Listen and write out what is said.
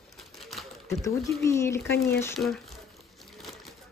Это удивили, конечно.